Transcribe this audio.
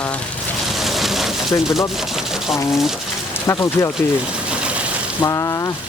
ซึ่งเป๋นรถของนักท่องเที่ยวตี้มา